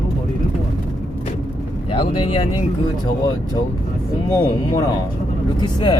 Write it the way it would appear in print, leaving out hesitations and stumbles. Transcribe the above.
야구대니아님 그 저거 어머 어머나 루키스.